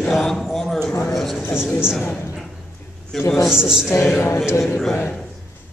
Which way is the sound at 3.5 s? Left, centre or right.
Centre.